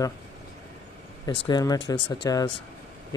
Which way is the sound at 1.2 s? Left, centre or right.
Left.